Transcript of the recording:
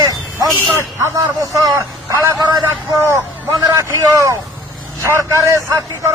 50,000 বছর খাড়া করে রাখবো, মনে রাখিও। সরকারের চাকরি।